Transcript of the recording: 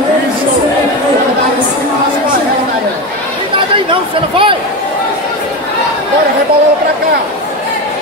Isso. Cuidado aí não, você não vai? Bora, rebolando pra cá.